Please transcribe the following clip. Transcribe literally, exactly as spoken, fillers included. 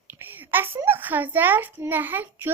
Əslində Xəzər nəhəng göl.